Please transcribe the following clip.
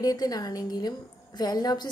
മീഡിയത്തിനാണെങ്കിലും ഫാലനോപ്സിസ്.